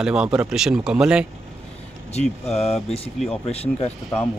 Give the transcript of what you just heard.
वहाँ पर ऑपरेशन मुकम्मल है? जी, बेसिकली ऑपरेशन का इख्तिताम।